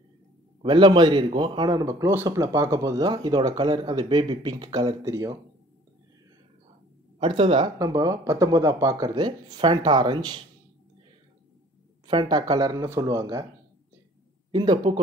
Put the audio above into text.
வெள்ளை மாதிரி இருக்கும். ஆனால் நம்ம க்ளோஸ்அப்பில் பார்க்கும்போது தான் இதோட கலர் அந்த baby pink colour தெரியும். அடுத்ததாக நம்ம 19ஆக பார்க்குறது ஃபேண்டா ஆரஞ்சு, ஃபேண்டா கலர்னு சொல்லுவாங்க. இந்த பூக்கள்.